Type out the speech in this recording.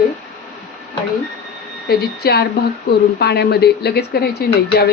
आणि त्याचे 4 भाग करून पाण्यामध्ये लगेच करायचे नाही, ज्यावेळेस.